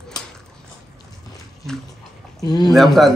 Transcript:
Lè ap gade.